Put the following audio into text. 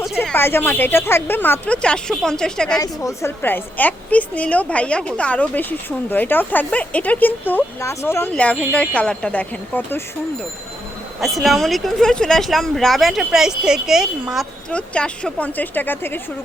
হচ্ছে পায়জামাটা, এটা থাকবে মাত্র 450 টাকায় হোলসেল প্রাইস। এক পিস নিলেও ভাইয়া কিন্তু আরো বেশি সুন্দর। এটাও থাকবে, এটা কিন্তু last on lavender কালারটা দেখেন কত সুন্দর। আসসালামু আলাইকুম স্যার, চলে আসলাম রাব এন্টারপ্রাইজ থেকে। মাত্র 450 টাকা থেকে শুরু।